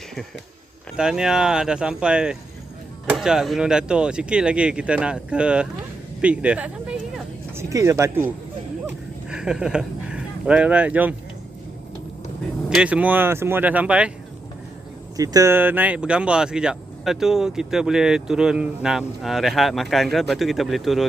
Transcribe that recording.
Tahniah, dah sampai puncak Gunung Datuk. Sikit lagi kita nak ke peak dia. Tak sampai lagi ke? Sikit je batu. Right, jom. Okay, semua semua dah sampai. Kita naik bergambar sekejap. Lepas tu kita boleh turun nak rehat makan ke. Lepas tu kita boleh turun.